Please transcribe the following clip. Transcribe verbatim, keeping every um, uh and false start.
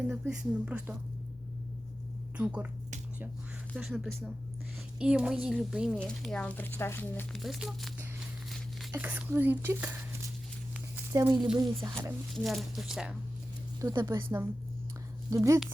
Написано просто цукор. Все. Все, що написано. І мої любимі, я вам прочитаю, що на них написано. Ексклюзивчик. Це мої любимі сахари. Зараз прочитаю. Тут написано: "Люблю.